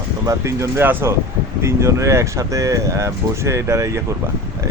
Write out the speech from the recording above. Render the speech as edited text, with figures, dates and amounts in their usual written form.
তোমরা তিনজনরে আসো, তিনজনের একসাথে বসে এটা ইয়ে করবা।